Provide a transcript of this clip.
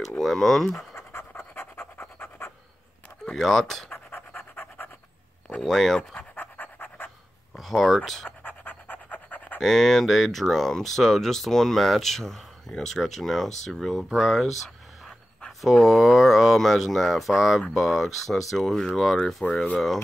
A lemon, a yacht, a lamp, a heart, and a drum. So just the one match. You're gonna scratch it now. See real prize. For, oh, imagine that, $5. That's the old Hoosier lottery for you, though.